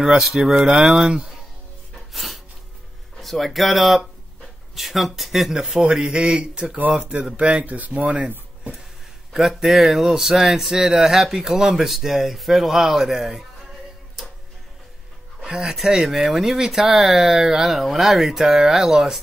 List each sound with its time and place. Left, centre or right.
0.0 s speech: centre
2.1 s a sound: centre
3.2 s speech: centre; by 8.3 s right
9.3 s speech: centre
15.4 s speech: centre